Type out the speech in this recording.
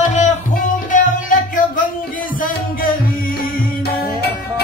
خوب دی او لکه بنګ زنګوینه.